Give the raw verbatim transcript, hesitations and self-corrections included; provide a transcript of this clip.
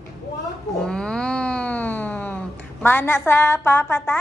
Mm. Mana sa papa.